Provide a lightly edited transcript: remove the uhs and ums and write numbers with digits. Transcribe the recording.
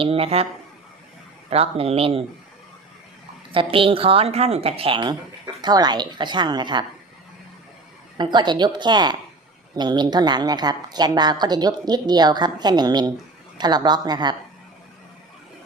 ลนะครับ บล็อก1มิล สปริงค้อนท่านจะแข็งเท่าไหร่ก็ช่างนะครับ มันก็จะยุบแค่1มิลเท่านั้นนะครับ แกนวาล์วก็จะยุบนิดเดียวครับ แค่1มิลถ้าเราบล็อกนะครับ